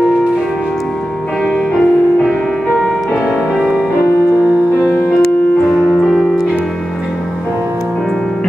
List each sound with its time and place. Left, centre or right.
1.4 s music: centre
3.5 s music: right
5.7 s piano: centre